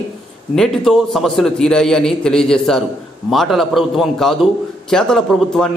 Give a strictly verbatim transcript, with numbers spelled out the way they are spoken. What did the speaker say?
నేటితో సమస్యలు తీరాయి అని తెలియజేశారు. మాటల ప్రభుత్వం కాదు, చేతల ప్రభుత్వాన్ని.